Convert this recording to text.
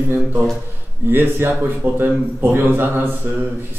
To jest jakoś potem powiązana z